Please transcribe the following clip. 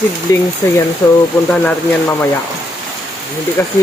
Seedlings, ayan. So puntahan natin yan mamaya. Hindi kasi